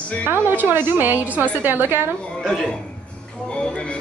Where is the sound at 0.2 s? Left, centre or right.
Right.